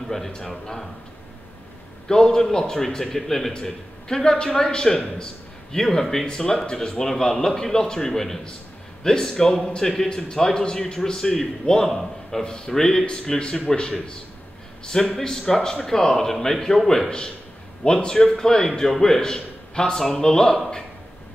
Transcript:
Read it out loud. Golden Lottery Ticket Limited. Congratulations! You have been selected as one of our lucky lottery winners. This golden ticket entitles you to receive one of three exclusive wishes. Simply scratch the card and make your wish. Once you have claimed your wish, pass on the luck.